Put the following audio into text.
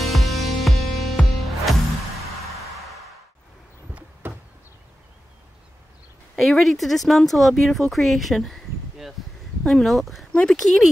Are you ready to dismantle our beautiful creation? Yes. I'm not. My bikini!